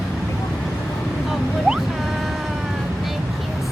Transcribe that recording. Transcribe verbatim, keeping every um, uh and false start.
ขอบคุณค่ะ Thank you.